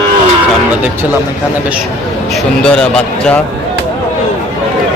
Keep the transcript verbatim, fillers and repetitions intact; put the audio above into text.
আমরা দেখছিলাম এখানে বেশ সুন্দর বাচ্চা।